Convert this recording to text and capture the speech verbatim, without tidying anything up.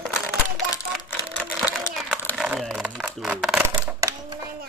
Ini dapat yang mana? Ya, yang itu. Yang mana?